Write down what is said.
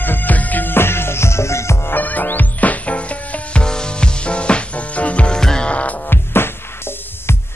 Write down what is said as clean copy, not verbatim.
That they can use me. To the head.